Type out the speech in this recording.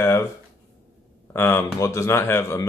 Have, well, it does not have a